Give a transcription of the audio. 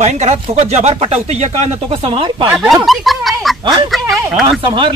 बहन करा तोका जबर पटौती ये का ना तोका संभाल पाई। हाँ? हाँ, हम संभाल।